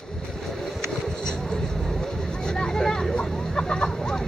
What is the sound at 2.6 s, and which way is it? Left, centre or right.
Vehicle, centre.